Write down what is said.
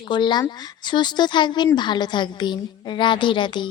করলাম। সুস্থ থাকবেন, ভালো থাকবেন। রাধে রাধে।